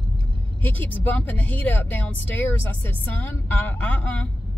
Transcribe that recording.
He keeps bumping the heat up downstairs. I said, son, uh-uh.